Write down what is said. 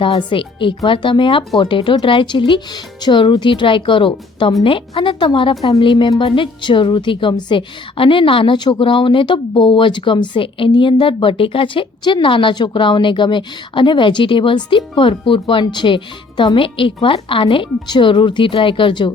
હશે. એકવાર તમે આ potato dry chilli જરૂરથી ટ્રાય કરો. તમને અને તમારા ફેમિલી મેમ્બરને જરૂરથી ગમશે અને નાના છોકરાઓને તો બહુ જ ગમશે. એની અંદર બટેકા છે જે નાના છોકરાઓને ગમે અને વેજીટેબલ્સથી ભરપૂર પણ છે. તમે એકવાર આને જરૂરથી ટ્રાય કરજો.